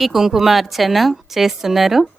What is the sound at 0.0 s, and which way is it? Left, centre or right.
A woman's voice, centre.